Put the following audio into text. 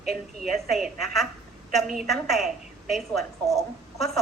NTSA นะคะ จะมีตั้งแต่ในส่วนของข้อส